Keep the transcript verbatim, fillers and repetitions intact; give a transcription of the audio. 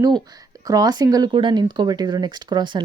ಇನ್ನೂ ಕ್ರಾಸಿಂಗಲ್ಲೂ ಕೂಡ ನಿಂತ್ಕೊಬಿಟ್ಟಿದ್ರು ನೆಕ್ಸ್ಟ್ ಕ್ರಾಸಲ್ಲಿ.